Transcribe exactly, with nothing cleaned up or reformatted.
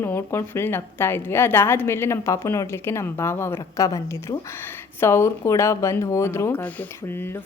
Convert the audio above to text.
ನೋಡ್ಕೊಂಡು ಫುಲ್ ನಗ್ತಾ ಇದ್ವಿ. ಅದಾದಮೇಲೆ ನಮ್ಮ ಪಾಪು ನೋಡಲಿಕ್ಕೆ ನಮ್ಮ ಭಾವ ಅವ್ರ ಅಕ್ಕ ಬಂದಿದ್ದರು. ಸೊ ಅವ್ರು ಕೂಡ ಬಂದು ಹೋದರು. ಫುಲ್ಲು.